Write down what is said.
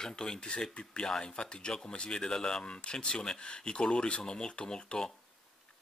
126 ppi. Infatti già come si vede dalla accensione i colori sono molto molto.